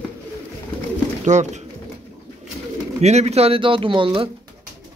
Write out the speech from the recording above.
4. Yine bir tane daha dumanlı.